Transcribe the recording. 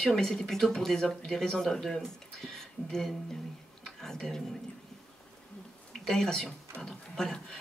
Mais c'était plutôt pour des raisons d'aération. Pardon. Voilà.